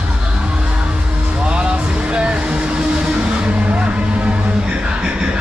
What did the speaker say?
Voilà, s'il vous plaît.